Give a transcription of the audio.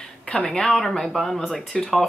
coming out, or my bun was like too tall.